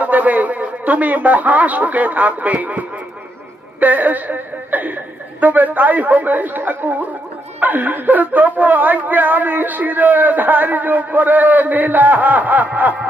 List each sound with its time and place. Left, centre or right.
0.0 s a woman's voice: right
3.8 s a woman's voice: right